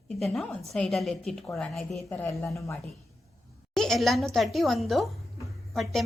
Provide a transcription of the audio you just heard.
ಇದನ್ನು ಒಂದು ಸೈಡಲ್ಲಿ ಎತ್ತಿಟ್ಕೊಳ್ಳೋಣ. ಇದೇ ಥರ ಎಲ್ಲನೂ ಮಾಡಿ ಎಲ್ಲನೂ ತಟ್ಟಿ ಒಂದು ಬಟ್ಟೆ.